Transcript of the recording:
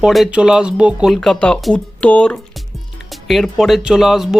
পরে চলে আসবো কলকাতা উত্তর, এরপরে চলে আসবো।